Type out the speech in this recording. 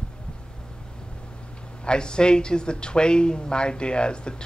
I say 'tis the twain, my dears, the